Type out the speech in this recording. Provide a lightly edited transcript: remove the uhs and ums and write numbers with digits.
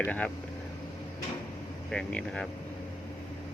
นะครับ แปลงนี้นะครับ